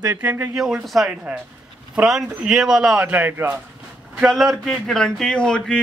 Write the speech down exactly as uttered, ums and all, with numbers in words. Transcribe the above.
देखेंगे ये उल्ट साइड है, फ्रंट ये वाला आ जाएगा। कलर की गारंटी होगी।